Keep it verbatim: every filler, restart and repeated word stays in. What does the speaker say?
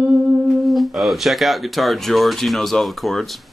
Oh, check out Guitar George. He knows all the chords.